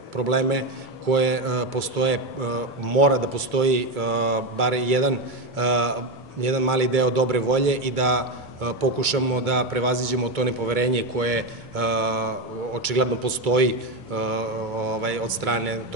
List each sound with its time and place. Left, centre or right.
0.3 s a man's voice: right